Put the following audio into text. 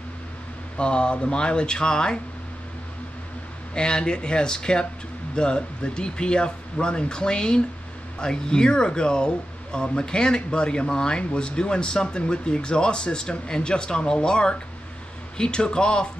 The mileage high, and it has kept the DPF running clean. A year ago, a mechanic buddy of mine was doing something with the exhaust system, and just on a lark, he took off.